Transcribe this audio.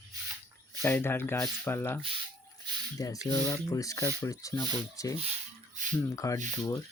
চারিধার গাছপালা। বাবা পরিষ্কার পরিচ্ছন্ন করছে ঘর দুয়ার।